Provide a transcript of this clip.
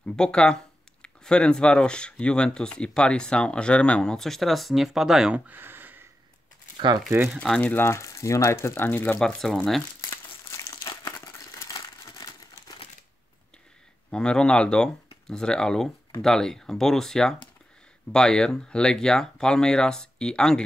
Boca, Ferencvaros, Juventus i Paris Saint-Germain. No coś teraz nie wpadają karty ani dla United, ani dla Barcelony. Mamy Ronaldo z Realu. Dalej Borussia, Bayern, Legia, Palmeiras i Anglia.